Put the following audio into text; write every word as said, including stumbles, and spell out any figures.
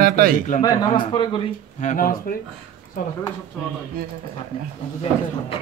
এটাই। ভাই নামাজ পড়ে করি। হ্যাঁ নামাজ পড়ি। চলো।